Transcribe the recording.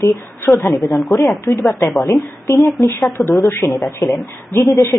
প্রতি শ্রদ্ধা নিবেদন করে এক টুইট বার্তায় বলেন, তিনি এক নিঃস্বার্থ দূরদর্শী নেতা ছিলেন, যিনি দেশের।